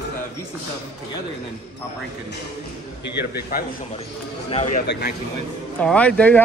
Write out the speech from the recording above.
Visa stuff together, and then Top Rank, and he could get a big fight with somebody. Now he has like 19 wins. All right, there you have.